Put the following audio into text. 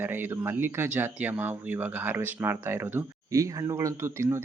ಇದು ಮಲ್ಲಿಕಾ ಜಾತಿಯ ಮಾವು ಇವಾಗ ಹಾರ್ವೆಸ್ಟ್ ಮಾಡ್ತಾ ಇರೋದು. ಈ ಹಣ್ಣುಗಳಂತೂ ತಿನ್ನೋದಕ್ಕೆ.